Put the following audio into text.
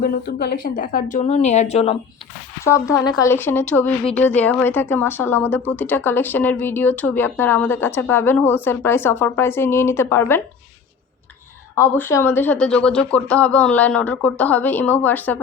নতুন কালেকশন দেখার জন্য, নেওয়ার জন্য। সব ধরনের কালেকশনের ছবি, ভিডিও দেওয়া হয়ে থাকে। মাশাআল্লাহ, আমাদের প্রতিটা কালেকশনের ভিডিও, ছবি আপনারা আমাদের কাছে পাবেন। Wholesale price, offer প্রাইসে নিয়ে নিতে পারবেন। অবশ্যই আমাদের সাথে যোগাযোগ করতে হবে, অনলাইন অর্ডার করতে হবে, ইমো, হোয়াটসঅ্যাপ।